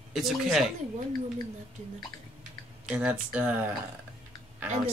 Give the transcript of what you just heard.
It's okay. There's only one woman left in the family. And that's, Alex.